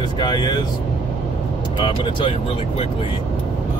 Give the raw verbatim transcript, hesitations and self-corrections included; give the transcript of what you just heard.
This guy is. Uh, I'm going to tell you really quickly.